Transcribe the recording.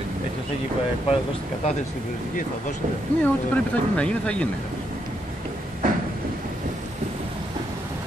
Σας έχει δώσει την κατάθεση στην πυροσβεστική, θα δώσετε; Ναι, ό,τι πρέπει να γίνει, θα γίνει.